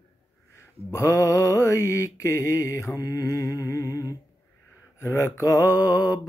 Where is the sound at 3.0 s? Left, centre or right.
Left.